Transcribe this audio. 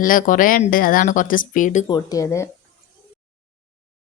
നല്ല കുറേ ഉണ്ട്, അതാണ് കുറച്ച് സ്പീഡ് കൂട്ടിയത്.